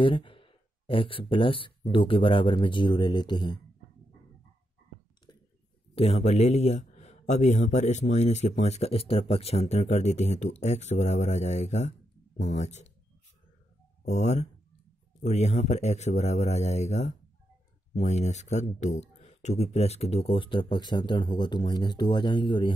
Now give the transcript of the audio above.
फिर x plus 2 के बराबर में 0 ले लेते हैं, तो यहाँ पर ले लिया। अब यहाँ पर इस माइनस के 5 का इस तरफ पक्षांतरण कर देते हैं तो x बराबर आ जाएगा 5 और यहाँ पर x बराबर आ जाएगा माइनस का 2, चूँकि प्लस के 2 का उस तरफ पक्षांतरण होगा तो माइनस 2 आ जाएंगे और यहाँ।